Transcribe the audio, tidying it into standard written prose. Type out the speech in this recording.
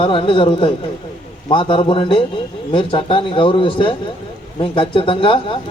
అన్నీ జరుగుతాయి. మా తరపు నుండి మీరు చట్టాన్ని గౌరవిస్తే మేము ఖచ్చితంగా.